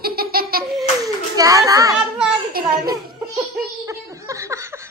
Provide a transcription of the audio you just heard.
कहना।